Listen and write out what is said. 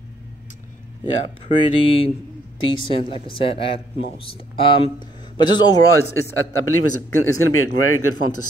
Yeah, pretty decent, like I said, at most. But just overall, I believe it's going to be a very good phone to